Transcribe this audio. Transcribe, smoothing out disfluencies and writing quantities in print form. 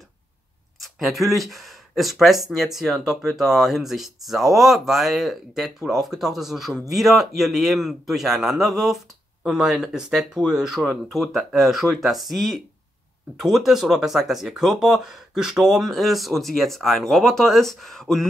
Natürlich ist Preston jetzt hier in doppelter Hinsicht sauer, weil Deadpool aufgetaucht ist und schon wieder ihr Leben durcheinander wirft. Immerhin ist Deadpool schon schuld, dass sie tot ist, oder besser gesagt, dass ihr Körper gestorben ist und sie jetzt ein Roboter ist. Und